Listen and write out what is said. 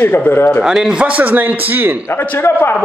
And in verses 19,